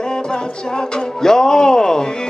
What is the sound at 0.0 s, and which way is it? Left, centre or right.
Music, centre.